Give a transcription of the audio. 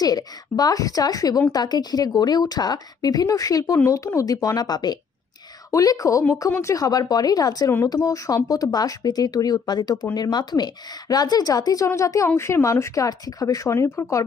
বাঁশ চাষ এবং তাকে ঘিরে গড়ে ওঠা বিভিন্ন শিল্প নতুন উদ্দীপনা পাবে। উল্লেখ্য, মুখ্যমন্ত্রী হবার পরেই রাজ্যের অন্যতম সম্পদ বাঁশ বেতের তৈরি উৎপাদিত পণ্যের মাধ্যমে রাজ্যের জাতি জনজাতি অংশের মানুষকে আর্থিকভাবে স্বনির্ভর করবার।